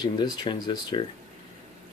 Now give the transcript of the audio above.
This transistor.